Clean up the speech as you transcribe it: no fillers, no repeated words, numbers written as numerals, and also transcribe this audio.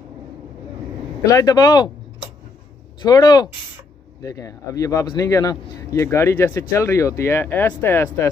Clutch दबाओ, छोड़ो। देखें अब ये वापस नहीं गया ना, ये गाड़ी जैसे चल रही होती है ऐसा ऐसा।